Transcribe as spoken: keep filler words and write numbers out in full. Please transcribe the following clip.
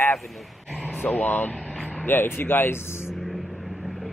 Avenue. So um, yeah, if you guys.